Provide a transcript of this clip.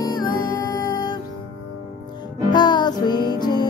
Lips. How sweet to